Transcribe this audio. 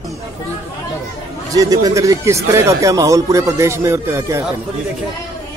जी दीपेंद्र जी, किस तरह का क्या माहौल पूरे प्रदेश में और क्या क्या? खुद ही देखें।